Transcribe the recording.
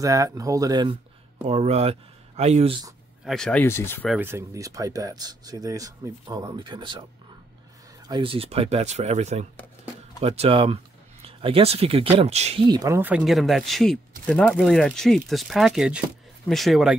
That and hold it in, or I use these for everything, these pipettes. See these? Hold on, let me pin this up. I use these pipettes for everything. But I guess if you could get them cheap, I don't know if I can get them that cheap. They're not really that cheap. This package, let me show you what I